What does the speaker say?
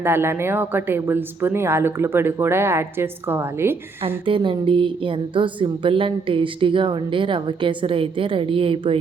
అలానే ఒక table spoon యాలకుల పొడి కూడా యాడ్ చేసుకోవాలి. అంతేనండి, ఎంతో సింపుల్ అండ్ టేస్టీగా ఉండే రవ్వ కేసరి అయితే రెడీ అయిపోయింది.